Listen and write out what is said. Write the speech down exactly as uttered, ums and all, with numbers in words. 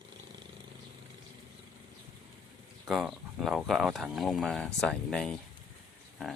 ก็เราก็เอาถังลงมาใส่ใน